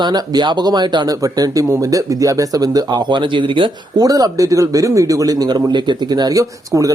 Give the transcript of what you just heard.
വ്യാപകമായിട്ടാണ് fraternity movement വിദ്യാഭ്യാസ ബന്ദ് ആഹ്വാനം ചെയ്തിരിക്കുന്നത്. കൂടുതൽ അപ്ഡേറ്റുകൾ വരും വീഡിയോകളിൽ നിങ്ങളുടെ മുന്നിലേക്ക് എത്തിക്കുന്നതായിരിക്കും. സ്കൂളുകൾ.